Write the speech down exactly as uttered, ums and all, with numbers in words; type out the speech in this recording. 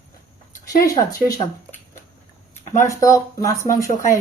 সেই স্বাদ, সেই স্বাদ। মানুষ তো মাছ মাংস খায়।